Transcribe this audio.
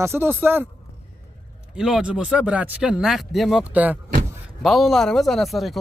Do'stlar, iloji bo'lsa, братишка naqd demoqda. Ballonlarimiz ana sizlarga.